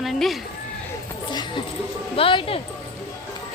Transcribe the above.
అండి. బాగా.